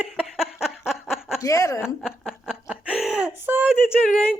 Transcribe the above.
Gelin. Sadece renk.